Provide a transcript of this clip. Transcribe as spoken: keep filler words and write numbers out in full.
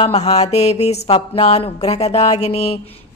మహాదేవి స్వప్నానుగ్రహదాయిని.